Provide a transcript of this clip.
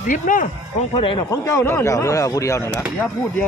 10 เนาะ ของเท่าใดเนาะ ของเจ้าเนาะ ของเจ้าเด้อ ผู้เดียวนี่ละ เดี๋ยวพูดเดียว